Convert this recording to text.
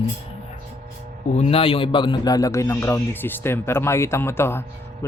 Una, yung iba naglalagay ng grounding system. Pero makikita mo to ha.